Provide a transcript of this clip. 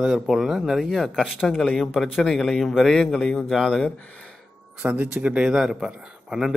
போலனா நிறைய கஷ்டங்களையும் பிரச்சனைகளையும் விரயங்களையும் ஜாதகர் சந்திச்சுக்கிட்டே தான் இருப்பார். 12.